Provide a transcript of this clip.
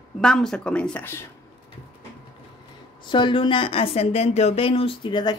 Vamos a comenzar. Sol, Luna, Ascendente o Venus, tirada